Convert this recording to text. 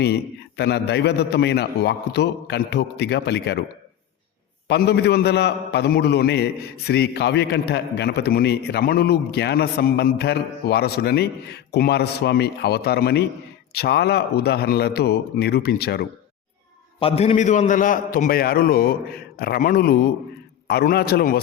తన దైవదత్తమైన వాక్కుతో కంఠోక్తిగా పలికారు. 1913లోనే శ్రీ కావ్యకంఠ గణపతి ముని రమణులు జ్ఞాన సంబంధర్ వారసుడని, కుమారస్వామి అవతారమని చాలా ఉదాహరణలతో నిరూపించారు. 1896లో రమణులు అరుణాచలం.